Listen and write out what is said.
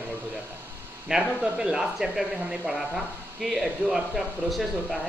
Convert हो जाता है। नॉर्मल तौर पे लास्ट चैप्टर में हमने पढ़ा था कि जो आपका प्रोसेस होता है।